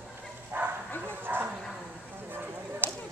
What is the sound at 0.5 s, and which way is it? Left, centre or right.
Bow-wow, right.